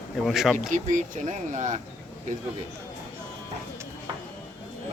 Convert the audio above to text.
এবং সব TV channel না ফেসবুকে?